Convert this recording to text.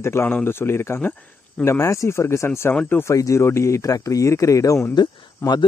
எடுத்துக்கலாம்னு வந்து சொல்லியிருக்காங்க. இந்த Massey Ferguson 7250 DI tractor இருக்கிற இடம் வந்து மதுரை.